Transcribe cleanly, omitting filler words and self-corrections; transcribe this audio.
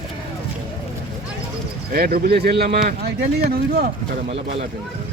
ఏ dribble చేసి వెళ్ళమ్మా కదా, మళ్ళీ బాల్ ఆపింది.